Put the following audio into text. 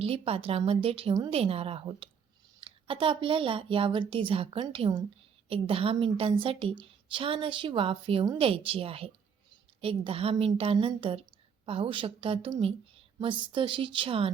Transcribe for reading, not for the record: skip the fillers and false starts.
इडली पात्रामध्ये ठेवून देणार आहोत. आता आपल्याला यावरती झाकण ठेवून एक 10 मिनिटांसाठी छान अशी वाफ येऊन द्यायची आहे. एक 10 मिनिटांनंतर पाहू शकता तुम्ही, मस्त अशी छान.